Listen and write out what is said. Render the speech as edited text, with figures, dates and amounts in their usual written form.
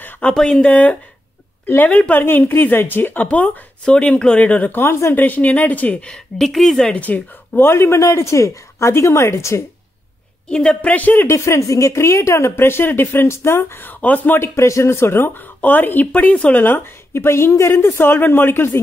அப்போ இந்த லெவல் பாருங்க, இன்க்ரீஸ் ஆயிடுச்சு. அப்போ சோடியம் குளோரைடோட கான்சன்ட்ரேஷன் என்ன ஆயிடுச்சு? டிக்ரீஸ் ஆயிடுச்சு. வால்யூம் என்ன ஆயிடுச்சு? அதிகமாயிடுச்சு. இந்த ப்ரெஷர் டிஃபரன்ஸ், இங்க கிரியேட் ஆன ப்ரெஷர் டிஃபரன்ஸ் தான் ஆஸ்மாட்டிக் ப்ரெஷர்னு சொல்றோம். ஆர் இப்படியும் சொல்லலாம். இப்போ இங்க இருந்து சால்வெண்ட் மாலிகூல்ஸ்.